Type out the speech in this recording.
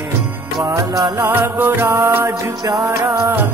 वाला लागो राज प्यारा।